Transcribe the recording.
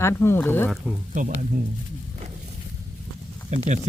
อาจฮู้เด้อ เขาบ่อาจฮู้ เขาบ่อาจฮู้ คันจะ